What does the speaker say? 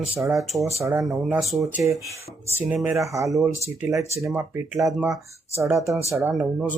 6:30, 9:30ના show છે. સિનેમેરા Halol, city light cinema પેટલાદમાં 3:30, 9:30નો.